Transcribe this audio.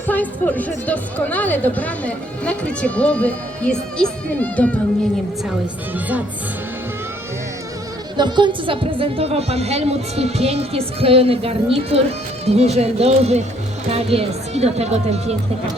Państwo, że doskonale dobrane nakrycie głowy jest istnym dopełnieniem całej stylizacji. No w końcu zaprezentował pan Helmut swój pięknie skrojony garnitur dwurzędowy. Tak jest. I do tego ten piękny kapelusz.